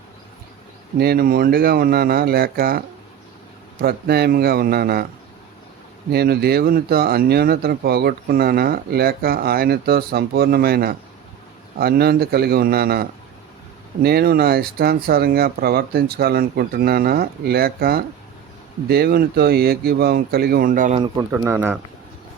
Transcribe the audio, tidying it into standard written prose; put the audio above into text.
నేను మొండిగా ఉన్నానా లేక ప్రత్యామ్నాయంగా ఉన్నానా? నేను దేవునితో అన్యోన్యతను పోగొట్టుకున్నానా లేక ఆయనతో సంపూర్ణమైన అన్యోన్యత కలిగి ఉన్నానా? నేను నా ఇష్టానుసారంగా ప్రవర్తించాలనుకుంటున్నానా లేక దేవునితో ఏకీభావం కలిగి ఉండాలనుకుంటున్నానా?